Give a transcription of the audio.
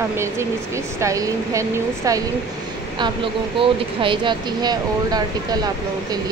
Amazing इसकी styling है। New styling आप लोगों को दिखाई जाती है, ओल्ड आर्टिकल आप लोगों के लिए।